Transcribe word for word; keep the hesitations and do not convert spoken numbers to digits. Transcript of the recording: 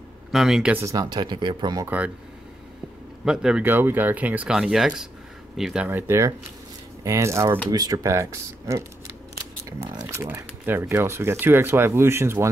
I mean, I guess it's not technically a promo card. But there we go. We got our Kangaskhan E X. Leave that right there. And our booster packs. Oh, come on, X Y. There we go. So we got two X Y Evolutions, one